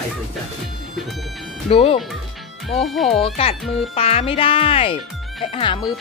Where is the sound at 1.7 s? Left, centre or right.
Left.